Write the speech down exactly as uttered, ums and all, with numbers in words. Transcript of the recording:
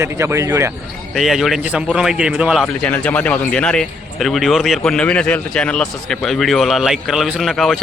तिच्या बैल जोड्या. तर या जोड्यांची संपूर्ण माहिती मी तुम्हाला आपल्या चॅनलच्या माध्यमातून देणार आहे. तर व्हिडिओवर जर कोण नवीन असेल तर चॅनलला सबस्क्राईब, व्हिडिओला लाईक करायला विसरू नका व.